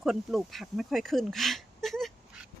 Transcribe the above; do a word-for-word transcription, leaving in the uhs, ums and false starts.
คนปลูกผักไม่ค่อยขึ้นค่ะ